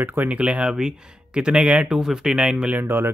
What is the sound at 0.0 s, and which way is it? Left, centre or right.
Speech, right.